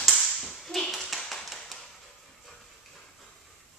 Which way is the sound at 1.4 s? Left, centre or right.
Centre.